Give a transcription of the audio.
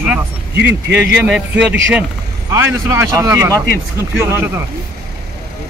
Girin TCM hep suya düşen. Aynısı bak aşağıda da var. Atayım atayım, sıkıntı yok abi. Aşağıda var.